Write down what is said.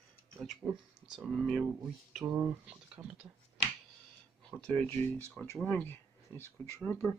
Deadpool, edição número 8, quanto capa tá? Roteiro de Scott Wang e Scott Trooper.